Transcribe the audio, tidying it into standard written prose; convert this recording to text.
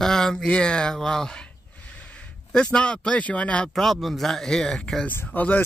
Yeah, well, this is not a place you want to have problems at here, because although